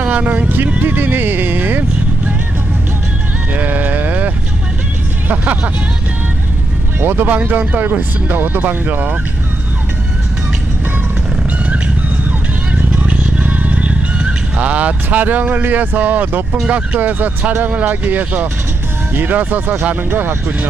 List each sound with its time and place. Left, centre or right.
0.0 s speech: right
3.5 s sheep: right
5.3 s speech: right
7.0 s speech: right
12.3 s vehicle: right
16.6 s speech: right